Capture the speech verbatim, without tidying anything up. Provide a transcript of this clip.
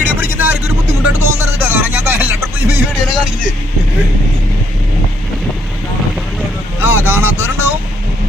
Video പിടിക്കുന്ന ആർക്കും ഒരു ബുദ്ധിമുട്ടായിട്ട് തോന്നരുത് കേട്ടോ. കാരണം ഞാൻ എല്ലാ ട്രിപ്പും ഈ വീഡിയോ കാണിക്കുന്നത്. ആ, കാണാത്തവരുണ്ടാവും.